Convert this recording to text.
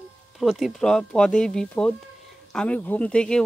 প্রতি পদেই বিপদ। আমি ঘুম থেকে।